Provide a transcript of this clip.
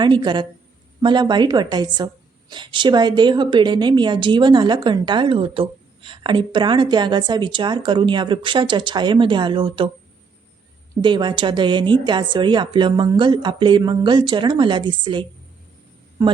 करत. मला वाईट वाटायचं. शिवाय देहपीडेने मी या जीवनाला कंटाळलो होतो आणि प्राणत्यागाचा विचार करून या वृक्षाच्या छायेमध्ये आलो होतो. देवाच्या दयेने त्याचवेळी आपले मंगलचरण मला दिसले.